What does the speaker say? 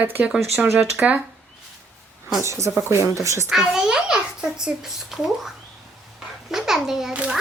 Jakąś książeczkę. Chodź, zapakujemy to wszystko. Ale ja nie chcę cypsków. Nie będę jadła.